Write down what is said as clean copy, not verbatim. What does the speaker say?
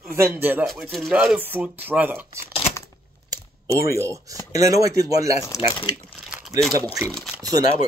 Vendetta with another food product. Oreo. And I know I did one last week, but it's double cream. So now we're